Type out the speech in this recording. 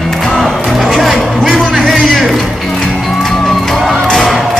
Okay, we want to hear you.